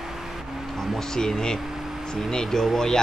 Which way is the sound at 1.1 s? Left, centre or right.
Centre.